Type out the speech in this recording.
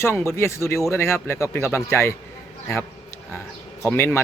ช่องบทเวียสตูดิโอด้วยนะครับ แล้วก็เป็นกำลังใจนะครับ คอมเมนต์มา